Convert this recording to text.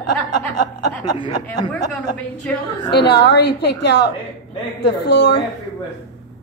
And we're going to be jealous. And I already picked out the Becky, are you floor. happy with